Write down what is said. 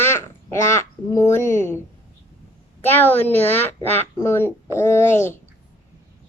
ละมุน เจ้าเนื้อละมุนเอย